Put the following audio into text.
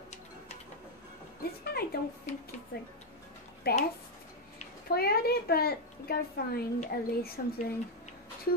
This one I don't think is the best priority, but I gotta find at least something to